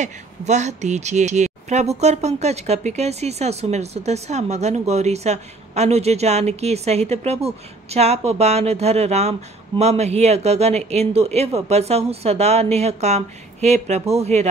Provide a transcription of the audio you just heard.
वह दीजिए। प्रभु कर पंकज कपि कैसी सा, सुमिर सुदशा मगन गौरी सा। अनुज जानकी सहित प्रभु चाप बान धर राम, मम हिय गगन इंदु इव बसहु सदा निह काम। हे प्रभु, हे।